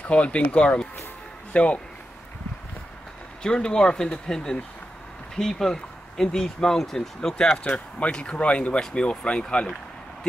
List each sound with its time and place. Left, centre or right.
0.1 s speech: left
3.4 s speech: centre
7.5 s speech: left